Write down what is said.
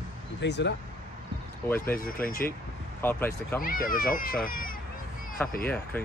You pleased with that? Always pleased with a clean sheet. Hard place to come, get a result, so happy, yeah, clean.